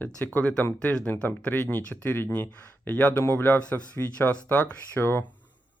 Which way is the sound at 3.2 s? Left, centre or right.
Left.